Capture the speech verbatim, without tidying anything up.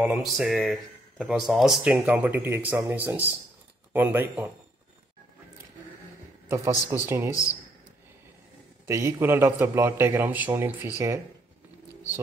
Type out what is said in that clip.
Problems uh, that was asked in competitive examinations one by one. The first question is the equivalent of the block diagram shown in figure. So